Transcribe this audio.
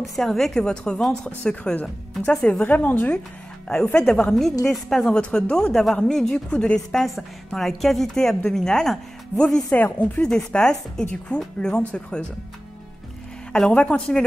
Observez que votre ventre se creuse. Donc ça, c'est vraiment dû au fait d'avoir mis de l'espace dans votre dos, d'avoir mis du coup de l'espace dans la cavité abdominale. Vos viscères ont plus d'espace et du coup, le ventre se creuse. Alors, on va continuer.